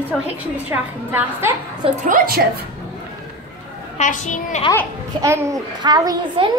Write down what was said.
So thig sinn a-steach an-dràsta, so trobhad sibh. Tha sinn aig an Callies Inn.